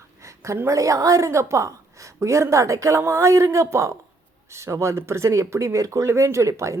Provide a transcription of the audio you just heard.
கண்மலையாக இருங்கப்பா, உயர்ந்த அடைக்கலமாக இருங்கப்பா. சோபா, அந்த பிரச்சனை எப்படி மேற்கொள்ளுவேன்னு சொல்லிப்பா.